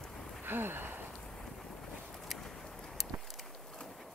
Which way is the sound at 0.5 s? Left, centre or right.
Right.